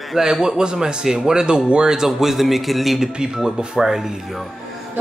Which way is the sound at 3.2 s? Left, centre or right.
Centre.